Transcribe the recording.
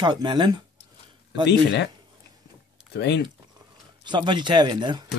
Type melon. Like beef in it. So it ain't. It's not vegetarian though.